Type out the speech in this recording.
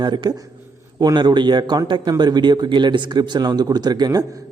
இருக்குது. ஓனருடைய contact number வீடியோக்கு கீழே டிஸ்கிரிப்ஷனில் வந்து கொடுத்துருக்கேங்க.